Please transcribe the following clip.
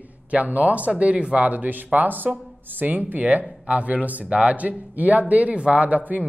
Que a nossa derivada do espaço sempre é a velocidade e a derivada